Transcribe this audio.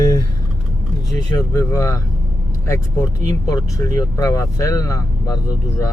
Gdzie się odbywa eksport, import, czyli odprawa celna, bardzo dużo.